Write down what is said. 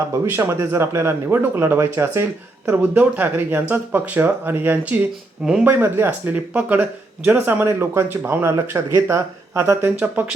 भविष्यामध्ये जर आपल्याला निवडणूक लढवायची असेल तर उद्धव ठाकरे यांचाच पक्ष आणि यांची मुंबईमधली असलेली पकड, जनसामान्य लोकांची भावना लक्षात घेता आता त्यांच्या पक्ष.